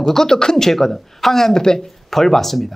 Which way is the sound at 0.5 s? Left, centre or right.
Centre.